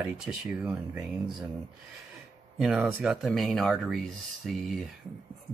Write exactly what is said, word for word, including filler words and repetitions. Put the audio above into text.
Tissue and veins, and you know, it's got the main arteries, the